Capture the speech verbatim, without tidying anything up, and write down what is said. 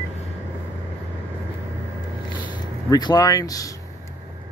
Reclines.